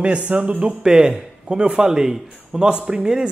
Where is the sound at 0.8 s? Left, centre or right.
Centre.